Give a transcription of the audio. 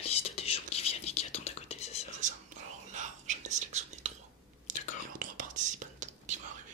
Liste des gens qui viennent et qui attendent à côté, c'est ça? C'est ça. Alors là, j'en ai sélectionné trois. D'accord. Il y aura trois participantes qui vont arriver.